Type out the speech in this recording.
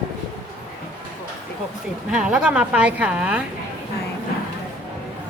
60ค่ะแล้วก็มาปลายขา ใช่ค่ะ